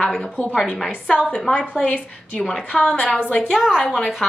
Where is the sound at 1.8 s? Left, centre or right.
Left.